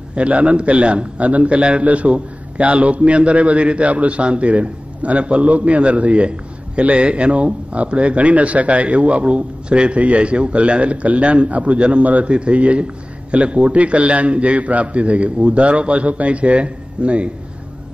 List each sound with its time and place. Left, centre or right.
0.1 s a man's voice: right